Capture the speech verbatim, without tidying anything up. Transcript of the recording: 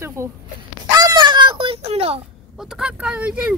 뜨고. 싸움하고 있습니다. 어떡할까요, 이젠?